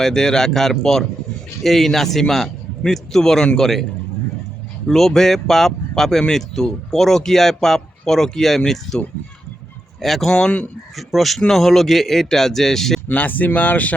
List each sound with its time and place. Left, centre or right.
0.0 s a man's voice: centre
4.9 s a man's voice: centre
10.0 s a man's voice: centre
13.1 s speech: left